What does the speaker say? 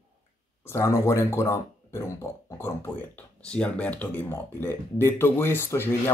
Staranno fuori ancora per un po', ancora un pochetto, sia Alberto che Immobile. Detto questo, ci vediamo.